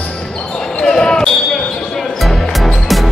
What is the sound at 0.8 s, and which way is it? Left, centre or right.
Basketball bounce, left.